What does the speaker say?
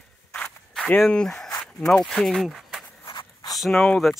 In melting snow that's